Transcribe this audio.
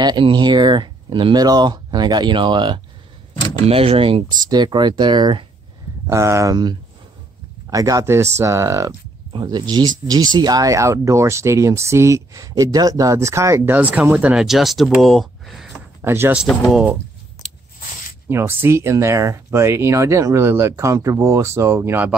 In here in the middle, and I got, you know, a measuring stick right there. I got this what is it, GCI outdoor stadium seat. It does, this kayak does come with an adjustable, you know, seat in there, but you know, it didn't really look comfortable, so you know, I bought